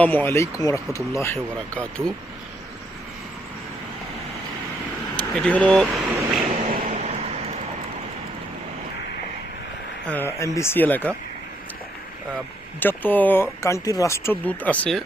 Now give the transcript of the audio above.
আসসালামু আলাইকুম রহমতুল্লাহ বারাকাতু। এটি হলো এমবিসি এলাকা। যত কান্ট্রির রাষ্ট্রদূত আছে।